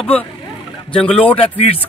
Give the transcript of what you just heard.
Janglote athletes.